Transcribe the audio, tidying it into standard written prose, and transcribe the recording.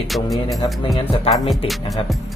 ตรงนี้นะครับ ไม่งั้นสตาร์ทไม่ติดนะครับ